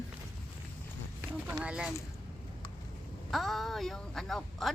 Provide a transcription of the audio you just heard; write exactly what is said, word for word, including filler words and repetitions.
Anong pangalan? Ah, yung ano,